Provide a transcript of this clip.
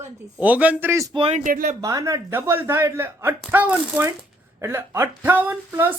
29 point, એટલે બાના double થાય એટલે 58 પોઈન્ટ, એટલે 58 પ્લસ.